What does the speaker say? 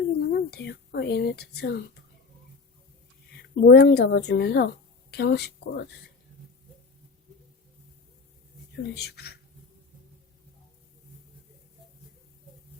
하기만 하면 돼요. 얘네들 잘 안 보여. 모양 잡아주면서 이렇게 하나씩 꼽아주세요. 이런 식으로.